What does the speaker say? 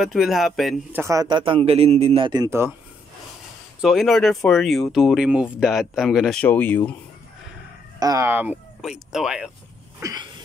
What will happen, tsaka tatanggalin din natin to. So in order for you to remove that, I'm gonna show you. Wait a while.